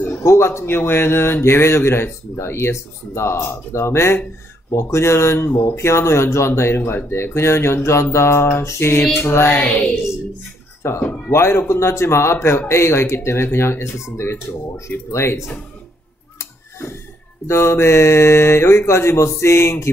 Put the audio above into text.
Go 같은 경우에는 예외적이라 했습니다. ES 쓴다. 그 다음에 뭐 그녀는 뭐 피아노 연주한다 이런 거 할 때 그녀는 연주한다. She plays. 자, Y로 끝났지만 앞에 A가 있기 때문에 그냥 S 쓰면 되겠죠. She plays. 그 다음에 여기까지 뭐 sing.